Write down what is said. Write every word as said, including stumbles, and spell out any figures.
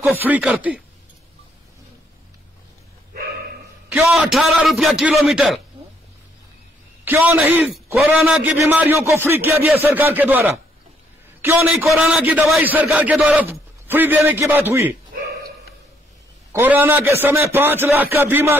को फ्री करते। क्यों अठारह रुपया किलोमीटर? क्यों नहीं कोरोना की बीमारियों को फ्री किया गया सरकार के द्वारा? क्यों नहीं कोरोना की दवाई सरकार के द्वारा फ्री देने की बात हुई? कोरोना के समय पांच लाख का बीमा।